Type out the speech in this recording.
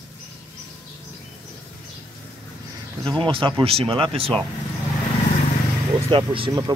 Depois eu vou mostrar por cima lá, pessoal. Vou mostrar por cima pra